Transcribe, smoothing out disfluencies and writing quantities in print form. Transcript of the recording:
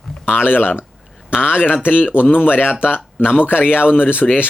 ആളുകളാണ്. ആ ഗണത്തിൽ ഒന്നും വരാത്ത നമുക്കറിയാവുന്നൊരു സുരേഷ്.